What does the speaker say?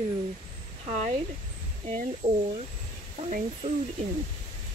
To hide and or find food in.